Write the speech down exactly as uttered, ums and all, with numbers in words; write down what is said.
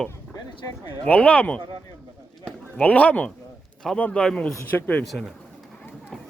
Beni çekme ya. Vallahi mı? Aranıyorum ben. Vallahi mı? Tamam dayımın kuzusu, çekmeyeyim seni.